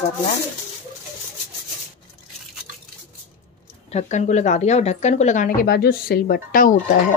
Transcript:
अपना ढक्कन को लगा दिया। और ढक्कन को लगाने के बाद जो सिलबट्टा होता है।